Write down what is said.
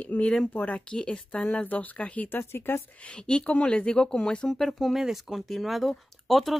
Miren, por aquí están las dos cajitas, chicas. Y como les digo, como es un perfume descontinuado, otro.